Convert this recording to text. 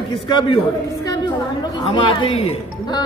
किसका भी हो, किसका भी हो, हम लोग हम आते ही है।